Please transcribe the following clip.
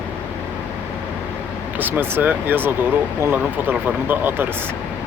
Kısmetse yaza doğru onların fotoğraflarını da atarız.